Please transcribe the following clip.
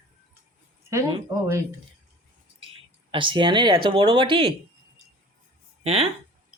ও এই তো। আর সিয়ানের এত বড় বাটি, হ্যাঁ।